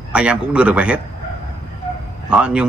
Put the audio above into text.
Anh em cũng đưa được về hết. Đó, nhưng.